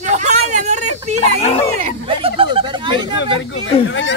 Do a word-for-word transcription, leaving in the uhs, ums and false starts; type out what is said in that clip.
No jala, no respira ahí, mire. Very good, very good. Very good, very good.